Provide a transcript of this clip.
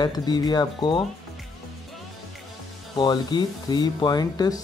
Depth दी हुई है आपको बॉल की 3.